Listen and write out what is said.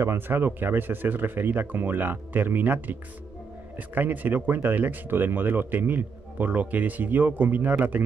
Avanzado que a veces es referida como la Terminatrix. Skynet se dio cuenta del éxito del modelo T-1000, por lo que decidió combinar la